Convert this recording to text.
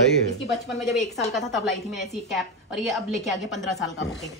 इसकी बचपन में जब 1 साल का था तब लाई थी मैं ऐसी कैप, और ये अब लेके आ गया 15 साल का होके।